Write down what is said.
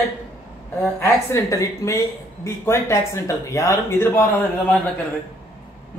Accidental, it may be quite accidental. யாரும் எதிர்பாராத விதமாக நடக்கிறது.